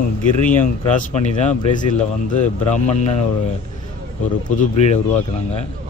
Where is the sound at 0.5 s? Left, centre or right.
Left.